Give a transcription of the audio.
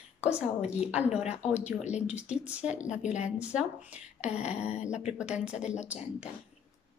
Cosa odi? Allora, odio le ingiustizie, la violenza, la prepotenza della gente.